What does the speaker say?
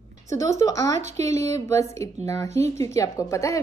सो दोस्तों आज के लिए बस इतना ही, क्योंकि आपको पता है।